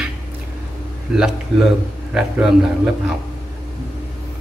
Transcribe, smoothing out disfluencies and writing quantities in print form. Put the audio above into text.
Classroom, classroom là lớp học.